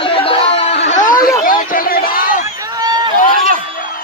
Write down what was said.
क्या चल रहा है?